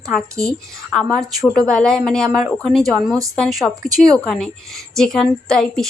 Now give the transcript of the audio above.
থাকি। আমার ছোটোবেলায় মানে আমার ওখানে জন্মস্থান সব কিছুই ওখানে, যেখান তাই।